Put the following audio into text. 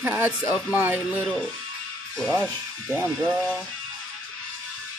Pats of my little brush. Damn, girl.